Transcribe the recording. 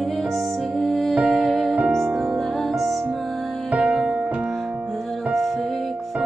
This is the last smile that I'll fake.